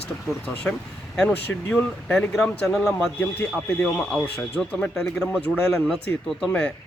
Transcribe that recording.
Upload થશે. એનું schedule Telegram ચેનલના માધ્યમથી આપી દેવામાં આવશે. જો તમે ટેલિગ્રામમાં જોડાયેલા નથી તો તમે